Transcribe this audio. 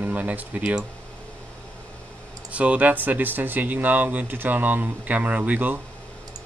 In my next video. So that's the distance changing. Now I'm going to turn on camera wiggle.